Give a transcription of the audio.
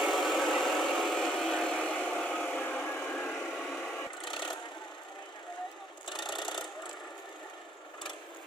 (no speech)